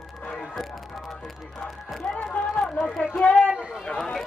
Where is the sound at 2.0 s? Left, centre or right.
Left.